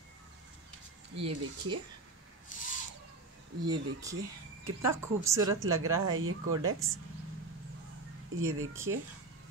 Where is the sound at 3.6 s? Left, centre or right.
Centre.